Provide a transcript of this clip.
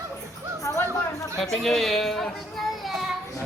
One more. Happy New Year! Happy New Year!